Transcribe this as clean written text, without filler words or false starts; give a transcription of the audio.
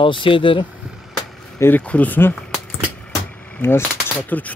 Tavsiye ederim. Erik kurusunu. Nasıl çatır.